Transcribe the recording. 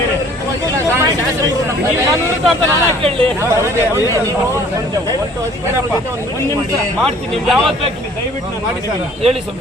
ನೀವು ನನ್ನ ವಿರುದ್ಧ ಅಂತ ನಾನೇ ಕೇಳಲಿ? ಒಂದ್ ನಿಮಿಷ ಮಾಡ್ತೀನಿ. ನಿಮ್ಗೆ ಯಾವತ್ತು ಬೇಕು? ದಯವಿಟ್ಟು ನಾನು ಹೇಳಿ ಸ್ವಾಮಿ.